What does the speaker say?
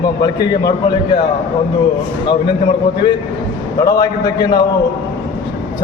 ಬಳಕೆಗೆ ಮಾಡ್ಕೊಳ್ಳಿಕ್ಕೆ ಒಂದು ನಾವು ವಿನಂತಿ ಮಾಡ್ಕೊಳ್ತೀವಿ. ತಡವಾಗಿದ್ದಕ್ಕೆ ನಾವು.